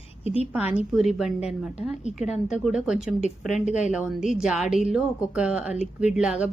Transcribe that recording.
ఇది పానీపూరి బండి అనమాట. ఇక్కడ అంతా కూడా కొంచెం డిఫరెంట్గా ఇలా ఉంది. జాడీలో ఒక్కొక్క లిక్విడ్ లాగా.